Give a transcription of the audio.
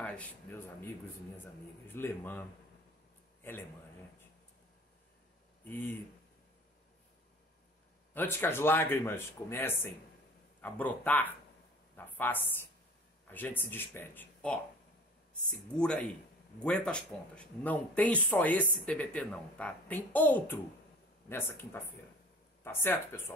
Mas, meus amigos e minhas amigas, Le Mans é Le Mans, gente. E antes que as lágrimas comecem a brotar da face, a gente se despede. Ó, segura aí, aguenta as pontas. Não tem só esse TBT não, tá? Tem outro nessa quinta-feira. Tá certo, pessoal?